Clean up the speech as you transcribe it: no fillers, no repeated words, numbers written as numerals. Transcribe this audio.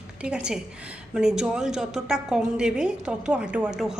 ঠিক আছে? মানে জল যতটা কম দেবে তত আটো আটো।